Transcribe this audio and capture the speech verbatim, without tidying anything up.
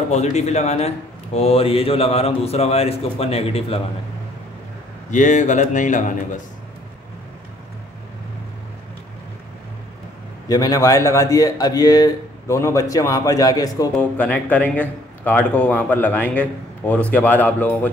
Positive ही लगाना है और ये जो लगा रहा हूँ दूसरा वायर इसके ऊपर नेगेटिव लगाना है, ये गलत नहीं लगाने बस। ये मैंने वायर लगा दी है। अब ये दोनों बच्चे वहाँ पर जाके इसको कनेक्ट करेंगे, कार्ड को वहाँ पर लगाएंगे और उसके बाद आप लोगों को।